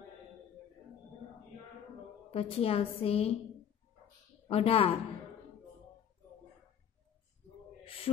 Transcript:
પછી આવશે 18.